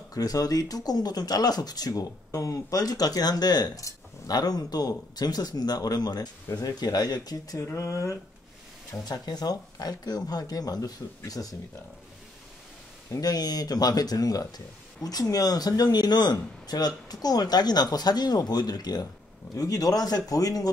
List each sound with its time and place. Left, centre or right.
0.1 s speech: left
7.6 s speech: left
9.0 s speech: left
13.2 s speech: left